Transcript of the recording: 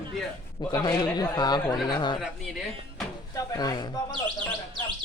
จะให้ลูกค้าผมนะฮะ ระดับนี้เด้